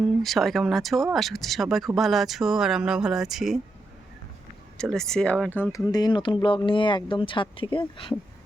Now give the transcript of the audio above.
সবাই কেমন আছো? আশা করছি সবাই খুব ভালো আছো আর আমরা ভালো আছি। চলে এসেছি আবার একটা নতুন দিন, নতুন ব্লগ নিয়ে একদম ছাদ থেকে।